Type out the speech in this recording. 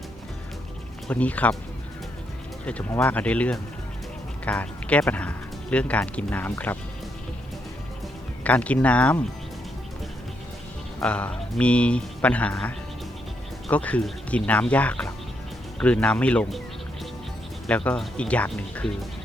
วันนี้ครับ เราจะมาว่ากันด้วยเรื่อง การแก้ปัญหาเรื่องการกินน้ำครับ การกินน้ำ มีปัญหา ก็คือกินน้ำยากครับ กลืนน้ำไม่ลง แล้วก็อีกอย่างหนึ่งคือ